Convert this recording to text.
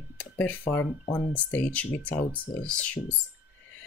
perform on stage without shoes.